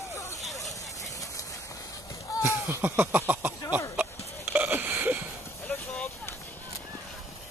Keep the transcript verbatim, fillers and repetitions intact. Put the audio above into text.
Hello, Tom.